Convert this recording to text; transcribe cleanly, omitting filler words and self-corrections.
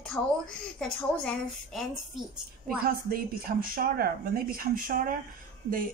The toes and feet. Why? Because they become shorter. When they become shorter, they